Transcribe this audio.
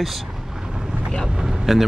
Yep. And then